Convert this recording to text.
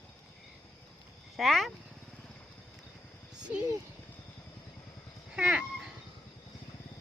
สาม สี่ ห้า